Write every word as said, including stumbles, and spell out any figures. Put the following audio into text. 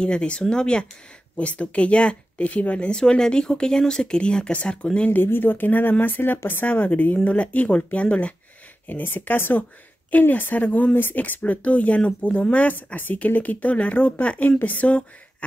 De su novia, puesto que ya Tefi Valenzuela dijo que ya no se quería casar con él debido a que nada más se la pasaba agrediéndola y golpeándola. En ese caso, Eleazar Gómez explotó y ya no pudo más, así que le quitó la ropa, empezó a